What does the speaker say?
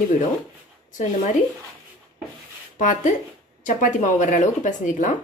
விடும். ஸோ இந்த மாதிரி பார்த்து சப்பாத்தி மாவு வர்ற அளவுக்கு பிசைஞ்சிக்கலாம்.